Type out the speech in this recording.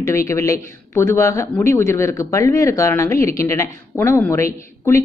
விட்டு வைக்கவில்லை. பொதுவாக முடி உதிர்வதற்கு பல்வேறு காரணங்கள் இருக்கின்றன. உணவு முறை, குளி.